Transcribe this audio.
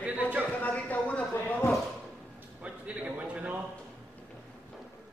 Ponche camarita uno, por favor. Dile que ponche.